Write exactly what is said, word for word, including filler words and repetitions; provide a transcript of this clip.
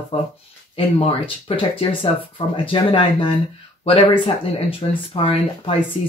In March. Protect yourself from a Gemini man. Whatever is happening and transpiring, Pisces.